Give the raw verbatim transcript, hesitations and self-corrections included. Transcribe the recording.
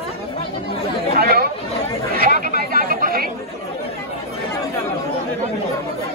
Allo, Fatou Mbaye daa dugg si.